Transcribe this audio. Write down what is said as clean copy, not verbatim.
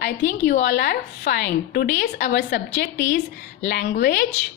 I think you all are fine. Today's our subject is language.